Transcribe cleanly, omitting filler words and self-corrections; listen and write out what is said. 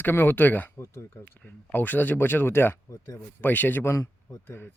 कमी होतोय का? होतोय खर्च कमी. औषधाची बचत होत्या? होते बचत. पैशाची पण? होते बचत.